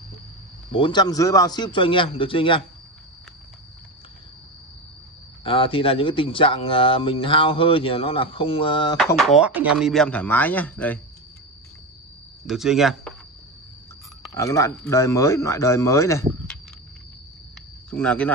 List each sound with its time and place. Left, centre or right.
0.7 s speech: centre
5.4 s speech: centre
8.9 s speech: centre
12.4 s speech: centre
14.3 s speech: centre
17.8 s speech: centre